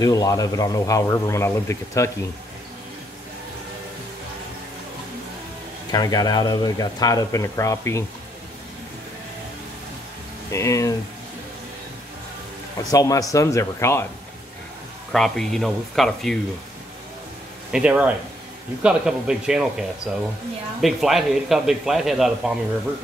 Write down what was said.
Do a lot of it on the Ohio River when I lived in Kentucky. Kind of got out of it, got tied up in the crappie. And that's all my son's ever caught. Crappie, you know, we've caught a few. Ain't that right? You've caught a couple big channel cats, though. Yeah. Big flathead. You caught a big flathead out of Palmy River.